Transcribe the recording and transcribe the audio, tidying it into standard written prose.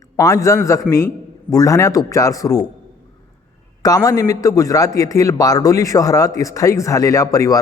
5 जण जखमी, बुलढाण्यात उपचार सुरू. कामानिमित्त गुजरात येथील बारडोली शहरात स्थायिक झालेल्या परिवार.